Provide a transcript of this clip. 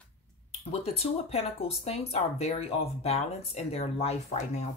With the Two of Pentacles, things are very off balance in their life right now.